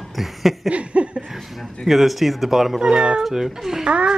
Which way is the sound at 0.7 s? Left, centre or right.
Right.